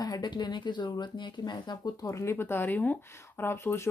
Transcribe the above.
Headache लेने की ज़रूरत नहीं है कि मैं ऐसा आपको थॉरली बता रही हूँ और आप सोच।